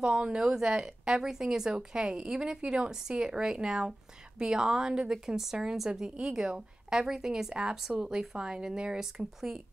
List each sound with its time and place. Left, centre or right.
0.0 s a woman's voice: right; by 8.4 s centre
8.4 s speech: right